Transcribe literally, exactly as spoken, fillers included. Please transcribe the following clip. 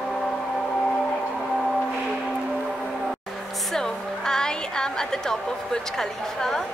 So I am at the top of Burj Khalifa.